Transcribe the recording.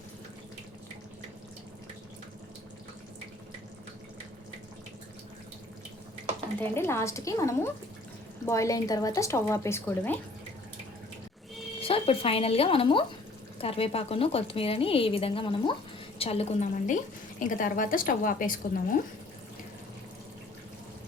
అంతే అండి. లాస్ట్కి మనము బాయిల్ అయిన తర్వాత స్టవ్ ఆపేసుకోవడమే. సో ఇప్పుడు ఫైనల్గా మనము కరివేపాకును కొత్తిమీరని ఈ విధంగా మనము చల్లుకుందామండి. ఇంకా తర్వాత స్టవ్ ఆపేసుకుందాము.